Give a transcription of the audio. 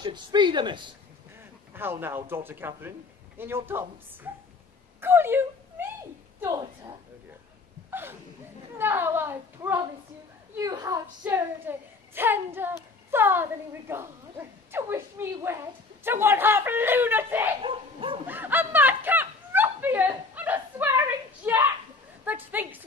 Speed amiss. How now, daughter Katherine? In your dumps? Call you me daughter? Oh dear. Now I promise you, you have showed a tender fatherly regard to wish me wed to one half lunatic, a madcap ruffian, and a swearing jack that thinks